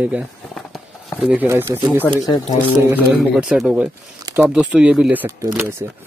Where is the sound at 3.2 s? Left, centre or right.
Centre.